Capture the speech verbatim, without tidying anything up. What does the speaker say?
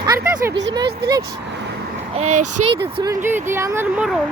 Arkadaşlar bizim Özdilek e, şeydi, turuncuydu, yanları mor olmuş.